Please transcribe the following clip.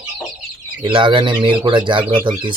ఇలాగనే మీరు కూడా జాగ్రత్తలు.